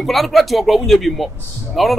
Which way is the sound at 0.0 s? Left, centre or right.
Centre.